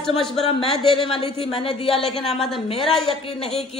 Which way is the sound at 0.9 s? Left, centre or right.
Centre.